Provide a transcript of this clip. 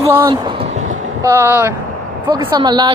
On, focus on my life.